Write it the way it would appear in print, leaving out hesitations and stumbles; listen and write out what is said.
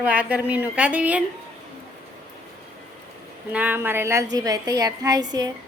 આ ગરમીનું કા દેવી ને. અને આ અમારે લાલજીભાઈ તૈયાર થાય છે.